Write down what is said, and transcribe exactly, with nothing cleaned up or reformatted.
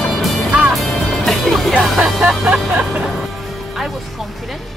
Ah, yeah. I was confident.